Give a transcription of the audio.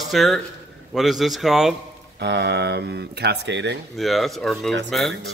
What is this called? Cascading. Yes, or movement.